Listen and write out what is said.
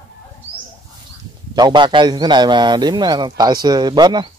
Chậu ba cây như thế này mà điếm tại bến á.